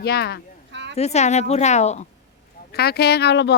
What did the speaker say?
ย่า ซื้อสารให้ผู้เฒ่า ขาแข้งเอาระบ